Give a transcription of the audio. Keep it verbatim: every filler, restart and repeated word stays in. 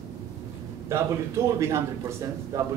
W two will be hundred percent, W